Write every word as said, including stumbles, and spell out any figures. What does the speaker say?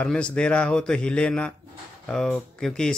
Performance दे रहा हो तो हिले ना, क्योंकि।